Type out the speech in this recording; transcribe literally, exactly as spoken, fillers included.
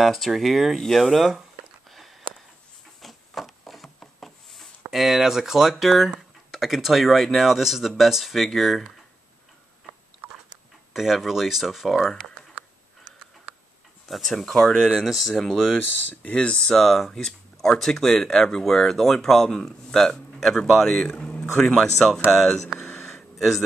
Master here, Yoda. And as a collector, I can tell you right now, this is the best figure they have released so far. That's him carded, and this is him loose. His uh, he's articulated everywhere. The only problem that everybody, including myself, has is